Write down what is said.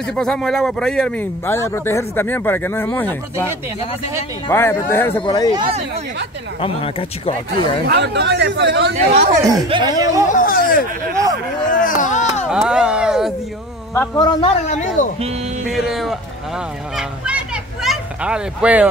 Si pasamos el agua por ahí, Hermin, vaya a protegerse también para que no se moje. Vaya a protegerse por ahí. Vamos acá, chicos, aquí. ¿Por dónde? ¿Por dónde? Adiós. Va a coronar el amigo. Mire, va. Después. Ah, después.